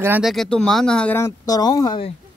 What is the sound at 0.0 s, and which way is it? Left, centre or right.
Speech, centre.